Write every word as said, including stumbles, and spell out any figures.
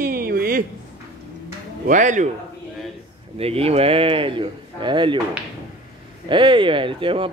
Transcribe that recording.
E o Hélio. Neguinho Hélio. Hélio. Ei, Hélio, tem uma.